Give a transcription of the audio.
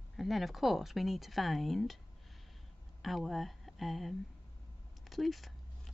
And then of course we need to find our floof.